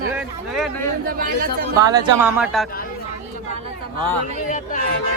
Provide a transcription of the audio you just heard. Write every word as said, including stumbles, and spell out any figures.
बालाच्या मामा टाक. हा.